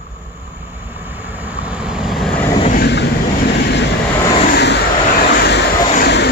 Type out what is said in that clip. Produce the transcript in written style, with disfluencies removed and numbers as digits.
(no speech)